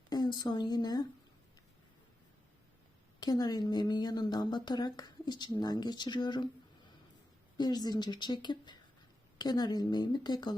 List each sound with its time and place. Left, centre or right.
0.1 s speech: centre
3.2 s speech: centre
7.5 s speech: centre